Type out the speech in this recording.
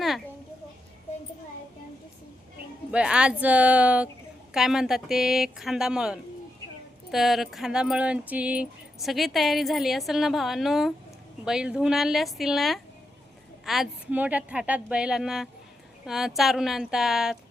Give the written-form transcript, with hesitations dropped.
ना. आज काय म्हणतात ते, खांदा मळण. तर खांदा मळणची सगळी तयारी झाली असेल ना भावांनो? बैल धुवून आणले असतील ना? आज मोठ्या थाटात बैलांना चारून आणतात.